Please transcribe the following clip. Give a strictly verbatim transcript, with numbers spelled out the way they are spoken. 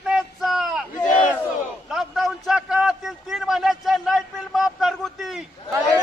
लॉकडाऊनच्या काळातील तीन महिन्याचे लाईट बिल माफ घरगुती.